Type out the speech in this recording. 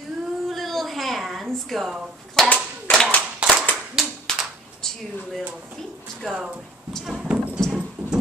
Two little hands go clap, clap, clap. Two little feet go tap, tap.